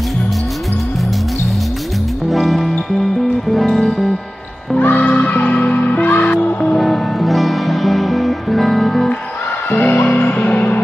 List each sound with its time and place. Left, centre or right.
2.2 s music: centre
4.7 s music: left
6.6 s music: centre
9.7 s music: left